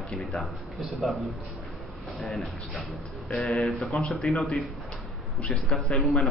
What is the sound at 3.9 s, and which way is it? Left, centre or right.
Speech, centre.